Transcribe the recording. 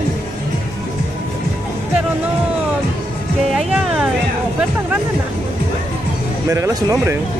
Pero no, que haya ofertas grandes, nada. ¿Me regala su nombre?